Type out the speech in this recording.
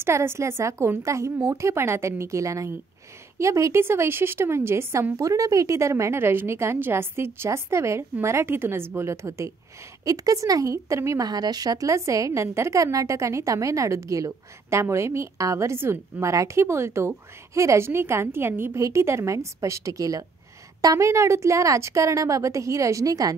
Star असल्याचा कोणताही मोठेपणा त्यांनी केला नाही. या भेटीचं वैशिष्ट्य म्हणजे संपूर्ण भेटीदरम्यान रजनीकांत जास्तीत जास्त वेळ मराठीतूनच बोलत होते. इतकंच नाही तर मी महाराष्ट्रातलाच आहे, नंतर कर्नाटक आणि तामिळनाडूत गेलो, त्यामुळे मी आवर्जून मराठी बोलतो हे रजनीकांत यांनी भेटीदरम्यान स्पष्ट केलं. तामिळनाडूतल्या राजकारणाबाबतही रजनीकांत.